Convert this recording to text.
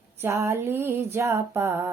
ચાલી જાપા.